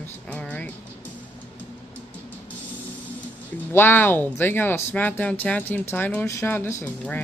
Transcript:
Alright. Wow, they got a SmackDown Tag Team title shot? This is rad.